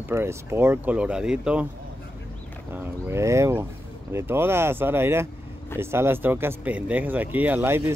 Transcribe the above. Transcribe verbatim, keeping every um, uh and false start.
Sport coloradito. A huevo. De todas. Ahora, mira. Están las trocas pendejas aquí. I like this.